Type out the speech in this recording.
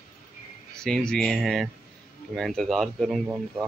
Scenes ये हैं कि मैं इंतज़ार करूँगा उनका।